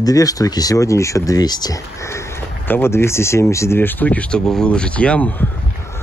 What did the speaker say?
Две штуки, сегодня еще 200. Того 272 штуки, чтобы выложить яму.